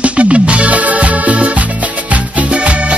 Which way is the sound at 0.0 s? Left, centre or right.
Right.